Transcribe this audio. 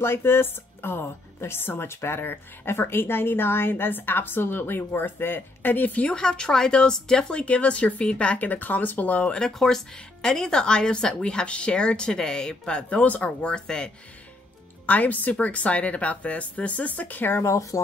Like this, oh, they're so much better. And for $8.99, that's absolutely worth it. And if you have tried those, definitely give us your feedback in the comments below. And of course, any of the items that we have shared today, but those are worth it. I am super excited about this. This is the Caramel Flan.